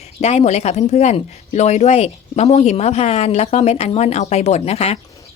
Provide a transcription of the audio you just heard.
ได้หมดเลยค่ะเพื่อนๆโรยด้วยมะม่วงหิมพานต์แล้วก็เม็ดอัลมอนด์เอาไปบดนะคะ